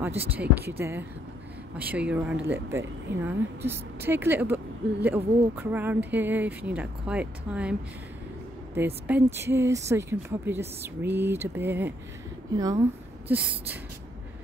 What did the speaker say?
I'll just take you there. I'll show you around a little bit, you know. Just take a little walk around here if you need that quiet time. There's benches, so you can probably just read a bit, you know, just.